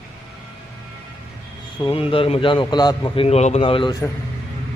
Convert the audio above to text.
સુંદર મજાનો કલાત્મક હિંડોળો બનાવેલો છે.